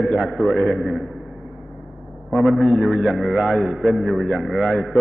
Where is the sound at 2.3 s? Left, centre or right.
Centre.